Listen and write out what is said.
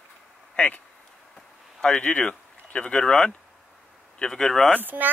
Hank, how did you do? Did you have a good run? Did you have a good run?